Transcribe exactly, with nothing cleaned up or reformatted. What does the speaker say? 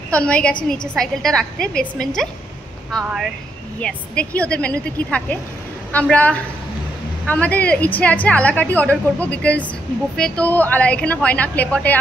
তন্ময় গেছে নিচে সাইকেলটা রাখতে বেসমেন্টে। আর ইয়েস, দেখি ওদের মেনুতে কি থাকে। আমরা আমাদের ইচ্ছে আছে আলাকাটি অর্ডার করবো, because buffet তো আলা এখানে হয় না, ক্লেপটে।